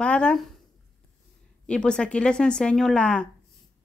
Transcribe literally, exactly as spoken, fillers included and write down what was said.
Y pues aquí les enseño la,